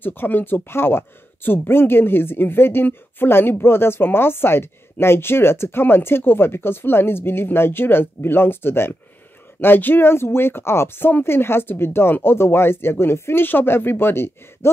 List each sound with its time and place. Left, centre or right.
0.0 s speech: left